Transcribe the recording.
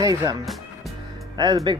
Tell you something. That is a big